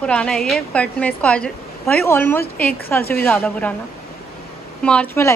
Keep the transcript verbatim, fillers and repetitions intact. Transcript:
पुराना है ये, बट मैं इसको आज भाई ऑलमोस्ट एक साल से भी ज़्यादा पुराना, मार्च में लाई।